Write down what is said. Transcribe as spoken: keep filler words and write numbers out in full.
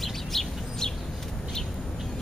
(no speech)